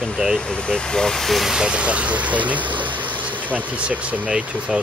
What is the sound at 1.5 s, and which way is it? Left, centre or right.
Speech, centre.